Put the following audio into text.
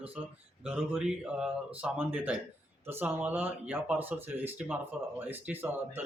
जसं घरोघरी सामान देत आहेत, तसं आम्हाला या पार्सल ST मार्फत ST.